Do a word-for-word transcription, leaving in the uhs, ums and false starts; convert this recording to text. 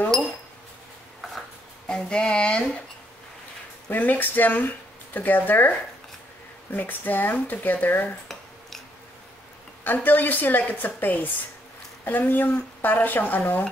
And then we mix them together. Mix them together until you see like it's a paste. Alam niyo yung para siyang ano,